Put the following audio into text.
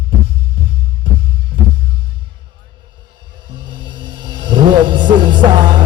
ร่วมสืบสาน